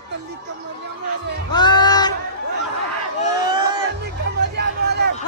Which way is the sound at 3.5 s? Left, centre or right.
Centre.